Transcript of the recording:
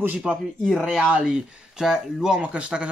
Così proprio irreali, cioè l'uomo che sta a casa.